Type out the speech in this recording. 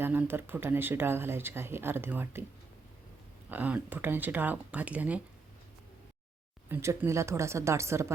त्यानंतर फुटाण्याची डाळ घालायची आहे अर्धी वाटी. फुटाण्याची डाळ घातल्याने चटणीला थोडासा दाटसरपणा.